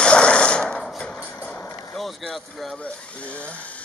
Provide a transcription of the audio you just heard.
Dylan's gonna have to grab it. Yeah.